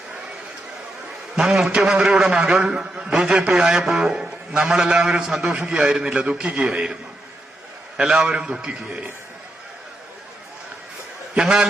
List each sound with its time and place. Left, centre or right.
1.4 s a man's voice: centre
7.9 s a man's voice: centre
11.3 s a man's voice: centre